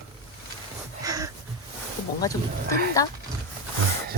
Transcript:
뭔가 좀 뜬다?